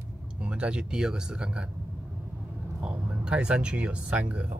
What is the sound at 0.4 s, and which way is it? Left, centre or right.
Speech, centre.